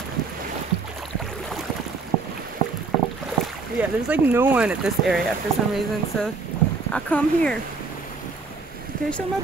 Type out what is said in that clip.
Yeah, there's like no one at this area for some reason, so I come here. In case I'm a